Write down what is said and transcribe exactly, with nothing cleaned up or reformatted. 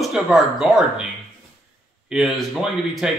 Most of our gardening is going to be taking